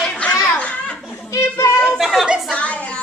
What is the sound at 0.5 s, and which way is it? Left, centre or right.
Children playing, left.